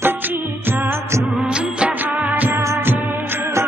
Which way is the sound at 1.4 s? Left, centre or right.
Right.